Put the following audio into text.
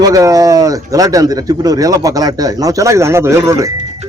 ಇವಾಗ ಗಲಾಟೆ ಅಂತೀರ ಟಿಪ್ಪುನವ್ರು, ಎಲ್ಲಪ್ಪ ಗಲಾಟೆ? ನಾವು ಚೆನ್ನಾಗಿದೆ ಅಣ್ಣದು ಹೇಳಿ ನೋಡ್ರಿ.